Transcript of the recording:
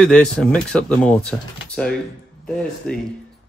Do this and mix up the mortar. So there's the